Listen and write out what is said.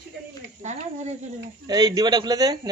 তারা ধরে ফেলবে। এই ডিবাটা খুলে দে।